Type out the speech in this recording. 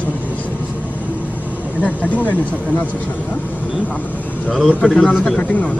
అంటే కటింగ్ అయింది sir canal section. చాలా వరకు కటింగ్. కటింగ్.